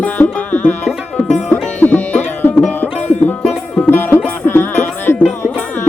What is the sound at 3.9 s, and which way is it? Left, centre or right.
Music, left.